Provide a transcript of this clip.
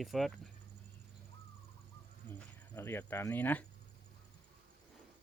First รายละเอียดตามนี้นะ